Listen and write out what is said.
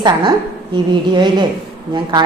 ആണ് ഈ വീഡിയോയിൽ ഞാൻ.